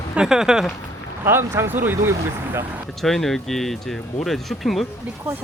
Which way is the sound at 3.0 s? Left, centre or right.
Centre.